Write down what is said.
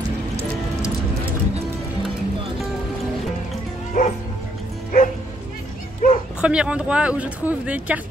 Premier endroit où je trouve des cartes.